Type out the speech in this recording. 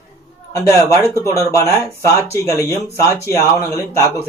அந்த வழக்கு தொடர்பான சாட்சிகளையும் சாட்சி ஆவணங்களையும் தாக்கல்.